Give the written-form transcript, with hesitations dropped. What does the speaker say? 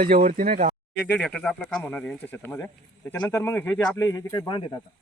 त्याच्यावरती नाही का. 1-1.5 हेक्टरचं आपलं काम होणार आहे यांच्या शेतामध्ये. त्याच्यानंतर मग हे जे आपले हे जे काही बांध आहेत आता.